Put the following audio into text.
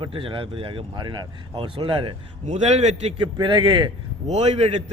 பெற்ற ஜனாதிபதியாக மாறினார். அவர் சொல்றாரு, முதல் வெற்றிக்கு பிறகு ஓய்வெடுத்து.